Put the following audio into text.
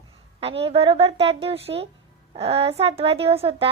आणि बरोबर त्याच दिवशी सातवा दिवस होता.